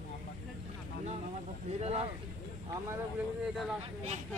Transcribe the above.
এটা লাস্ট, আমরা বলেছি এটা লাস্ট।